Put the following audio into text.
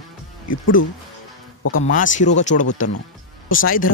ఇప్పుడు ఒక మాస్ హీరోగా చూడబోతున్నాం. సో సాయి ధరమ్.